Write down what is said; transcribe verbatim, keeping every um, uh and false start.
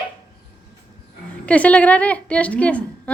कैसे लग रहा है रे टेस्ट के?